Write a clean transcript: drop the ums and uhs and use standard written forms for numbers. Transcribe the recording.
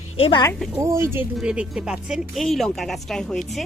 এবার ওই যে দূরে দেখতে পাচ্ছেন এই লঙ্কা গাছটায় হয়েছে।